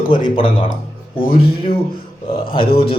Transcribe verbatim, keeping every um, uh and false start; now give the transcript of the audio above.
വരെ ഈ പടം കാണാം. ഒരു അരോചക.